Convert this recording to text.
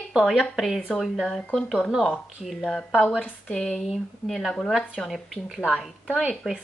E poi ha preso il contorno occhi, il Power Stay nella colorazione Pink Light, e questo.